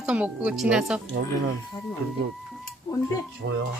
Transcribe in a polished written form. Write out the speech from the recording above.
먹고 지나서. 여기는 그래도 뭔데? 조용.